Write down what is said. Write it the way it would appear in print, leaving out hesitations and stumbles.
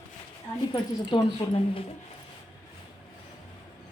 अलीकडचं तोंड पूर्ण निघू.